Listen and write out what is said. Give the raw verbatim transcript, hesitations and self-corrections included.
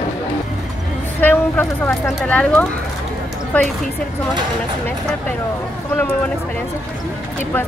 Fue un proceso bastante largo, fue difícil, somos el primer semestre, pero fue una muy buena experiencia y pues.